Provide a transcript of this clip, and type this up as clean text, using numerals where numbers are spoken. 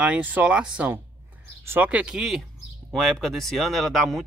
A insolação. Só que aqui, uma época desse ano, ela dá muito.